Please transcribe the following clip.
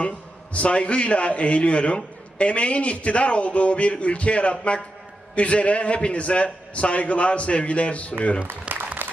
Saygıyla eğiliyorum. Emeğin iktidar olduğu bir ülke yaratmak üzere hepinize saygılar, sevgiler sunuyorum.